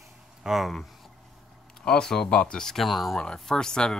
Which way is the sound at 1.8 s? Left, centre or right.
Centre.